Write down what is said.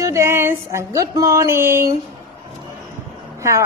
Students, and good morning. How